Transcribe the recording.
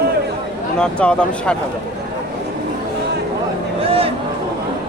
ওনার চাওয়া দাম 60,000।